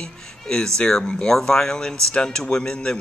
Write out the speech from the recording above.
Is there more violence done to women than